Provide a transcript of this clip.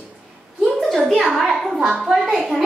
কিন্তু যদি আমার এখন ভাগফলটা এখানে